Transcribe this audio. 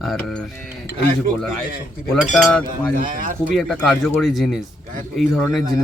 আর এই যে পোলারটা খুবই একটা কার্যকরী জিনিস। এই ধরনের জিনিস।